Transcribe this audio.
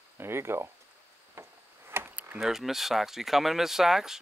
There you go. And there's Miss Socks. You coming, Miss Socks?